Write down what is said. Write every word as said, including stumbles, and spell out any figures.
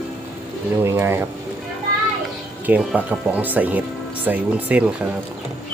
เมนูง่ายๆครับ แกงปลากระป๋องใส่เห็ดใส่วุ้นเส้นครับ